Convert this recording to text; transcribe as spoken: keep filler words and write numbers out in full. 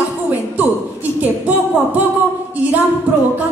Juventud y que poco a poco irán provocando.